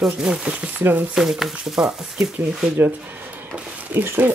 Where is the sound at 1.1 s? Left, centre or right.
Centre.